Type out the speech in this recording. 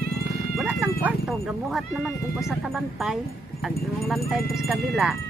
Wala nang kwarto, gabuhat naman kung sa kabantay. Ang imong bantay sa kabila.